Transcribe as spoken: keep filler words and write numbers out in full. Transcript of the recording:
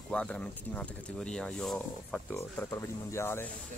Qua veramente di un'altra categoria. Io ho fatto tre prove di mondiale.